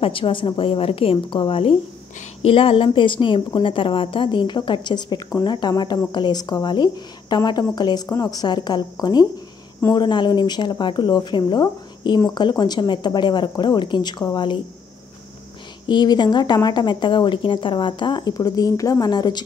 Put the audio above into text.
పచ్చివాసన పోయే వరకు ఎంపుకోవాలి. ఇలా అల్లం పేస్ట్ని ఎంపుకున్న తర్వాత దీంట్లో కట్ చేసి పెట్టుకున్న టమాటా ముక్కలు వేసుకోవాలి. టమాటా ముక్కలు వేసుకొని ఒకసారి కలుపుకొని 3-4 నిమిషాల పాటు లో ఫ్లేమ్లో ఈ ముక్కలు కొంచెం మెత్తబడే వరకు కూడా ఉడికించుకోవాలి. ఈ విధంగా టమాటా మెత్తగా ఉడికిన తర్వాత ఇప్పుడు దీంట్లో మన రుచికి